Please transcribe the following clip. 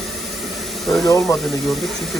Öyle olmadığını gördük. Çünkü